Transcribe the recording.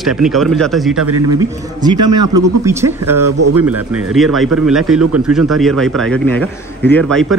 Stepney cover मिल जाता है zeta variant में भी। जीटा में आप लोगों को पीछे वो भी मिला है, अपने रियर वाइपर भी मिला है। कई लोग कंफ्यूजन था रियर वाइपर आएगा कि नहीं आएगा, रियर वाइपर।